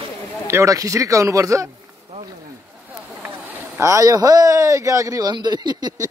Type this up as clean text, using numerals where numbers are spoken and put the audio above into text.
एउटा खिचडी आउनुपर्छ। आयो है गाग्री भन्दै।